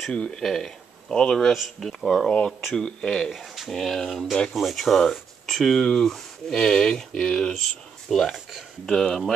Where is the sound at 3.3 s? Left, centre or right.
Centre.